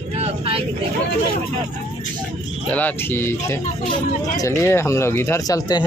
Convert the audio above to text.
चला ठीक है, चलिए हम लोग इधर चलते हैं।